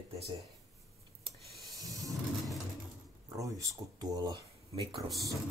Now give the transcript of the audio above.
Ettei se roisku tuolla mikrossa.